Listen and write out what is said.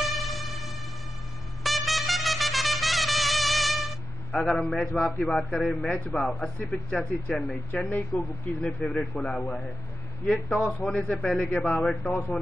अगर हम मैच भाव की बात करें, मैच भाव 80-85 चेन्नई। चेन्नई को बुकीज ने फेवरेट खोला हुआ है। ये टॉस होने से पहले के भाव है। टॉस होने।